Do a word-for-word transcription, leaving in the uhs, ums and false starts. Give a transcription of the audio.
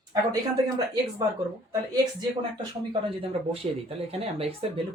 এখন এখান থেকে আমরা এক্স বার করবো। তাহলে এক্স যে কোনো একটা সমীকরণ যদি আমরা বসিয়ে দিই, তাহলে এখানে আমরা এক্স এর ভ্যালু।